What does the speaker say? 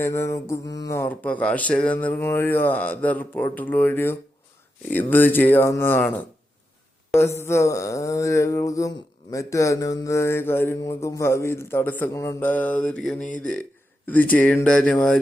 നിലനിൽക്കുന്നു ഉറപ്പാക്കുക. അക്ഷയ കേന്ദ്രങ്ങൾ വഴിയോ ആധാർ പോർട്ടൽ വഴിയോ ഇത് ചെയ്യാവുന്നതാണ്. രേഖകൾക്കും മറ്റ് അനുബന്ധ കാര്യങ്ങൾക്കും ഭാവിയിൽ തടസ്സങ്ങളുണ്ടാകാതിരിക്കാൻ ഇത് ചെയ്യേണ്ട അനിവാര്യം.